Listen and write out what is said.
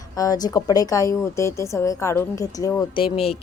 जे कपडे काही होते ते सगळे काढून घेतले होते मी.